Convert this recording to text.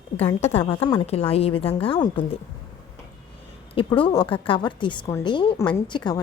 గంట తర్వాత మనకి ఇలా ఈ విధంగా ఉంటుంది. ఇప్పుడు ఒక కవర్ తీసుకోండి, మంచి కవర్.